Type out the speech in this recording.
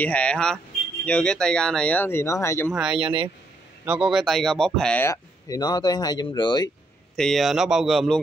Hệ ha. Như cái tay ga này á, thì nó 220 nha anh em. Nó có cái tay ga bóp hệ á, thì nó tới 250. Thì nó bao gồm luôn.